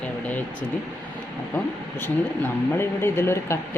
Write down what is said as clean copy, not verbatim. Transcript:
എവിടെ വെച്ചത്. അപ്പം പക്ഷേങ്കിൽ നമ്മളിവിടെ ഇതിലൊരു കട്ട.